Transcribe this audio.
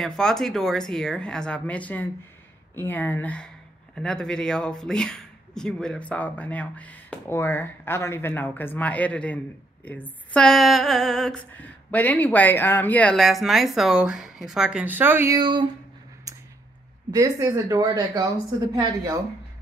And faulty doors here, as I've mentioned in another video, hopefully you would have saw it by now, or I don't even know because my editing is sucks. But anyway, yeah, last night, so if I can show you, this is a door that goes to the patio.